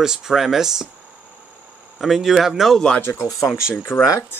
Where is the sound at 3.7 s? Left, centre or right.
Left.